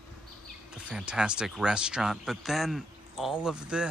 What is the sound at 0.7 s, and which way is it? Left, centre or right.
Speech, centre.